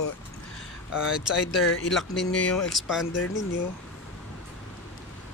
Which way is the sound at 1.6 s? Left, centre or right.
Left.